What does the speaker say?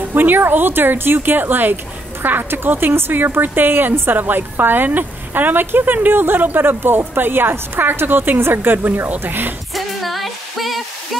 When you're older, do you get like practical things for your birthday instead of like fun? And I'm like, you can do a little bit of both, but yes, practical things are good when you're older. Tonight we're